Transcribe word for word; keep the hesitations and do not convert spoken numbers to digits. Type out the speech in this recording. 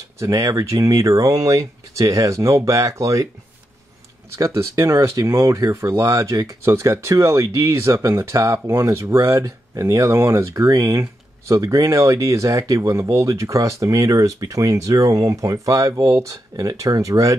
It's an averaging meter only. You can see it has no backlight. It's got this interesting mode here for logic. So it's got two L E Ds up in the top. One is red and the other one is green. So the green L E D is active when the voltage across the meter is between zero and one point five volts, and it turns red.